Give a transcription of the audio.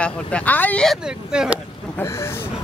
होता है, आइए देखते हैं।